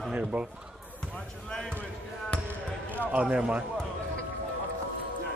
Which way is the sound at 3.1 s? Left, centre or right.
Centre.